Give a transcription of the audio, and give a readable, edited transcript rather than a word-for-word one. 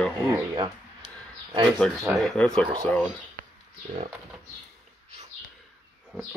There you go. Nice and tight. That's like a solid. Yep.